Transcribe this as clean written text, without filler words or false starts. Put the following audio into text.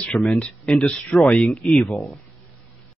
Instrument in destroying evil.